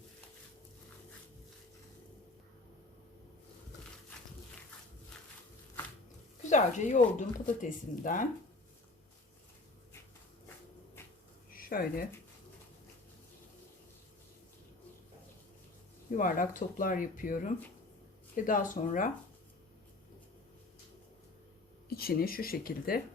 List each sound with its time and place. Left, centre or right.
6.4 s speech: left
11.5 s speech: left
16.1 s speech: left
21.8 s speech: left